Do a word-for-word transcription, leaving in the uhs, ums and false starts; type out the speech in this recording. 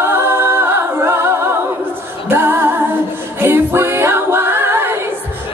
But if we are wise.